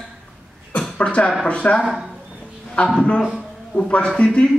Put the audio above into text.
प्रचार प्रसार, आफ्नो उपस्थिति।